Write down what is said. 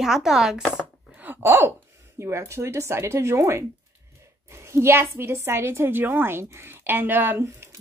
Hot dogs. Oh, you actually decided to join. Yes, we decided to join. And,